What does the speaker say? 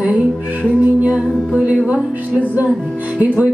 Стоишь и меня поливаешь слезами, и твой.